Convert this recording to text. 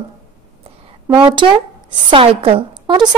Motorcycle.